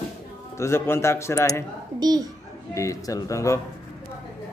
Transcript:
तुझं कोणतं अक्षर आहे? डी. डी. चल रंगव.